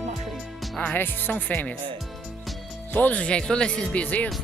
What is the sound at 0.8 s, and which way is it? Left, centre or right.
Speech, left.